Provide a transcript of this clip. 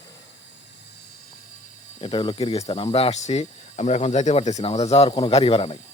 এটা হলো কিরগিজস্তান। আমরা আসছি, আমরা এখন যাইতে পারতেছি না, আমাদের যাওয়ার কোনো গাড়ি ভাড়া নাই।